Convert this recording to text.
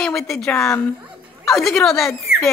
With the drum. Oh, look at all that spit.